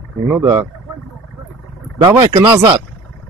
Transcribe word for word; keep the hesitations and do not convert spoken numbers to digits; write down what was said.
Ну да. Давай-ка назад.